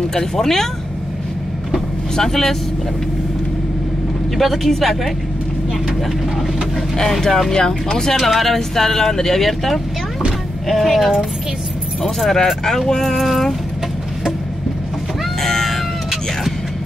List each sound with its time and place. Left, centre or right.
0.1 s speech: centre
2.1 s speech: centre
4.4 s speech: centre
7.0 s speech: centre
7.5 s speech: centre
8.2 s speech: centre
15.4 s cat: centre